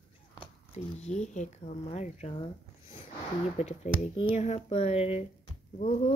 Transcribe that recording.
तो ये है हमारा, तो ये बटरफ्लाई जाएगी यहाँ पर। वो हो।